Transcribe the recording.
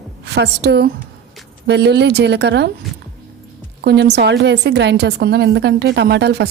First వెల్లుల్లి, జీలకర్ర, కొంచెం సాల్ట్ వేసి గ్రైండ్ చేసుకుందాం. ఎందుకంటే టమాటాలు ఫస్ట్.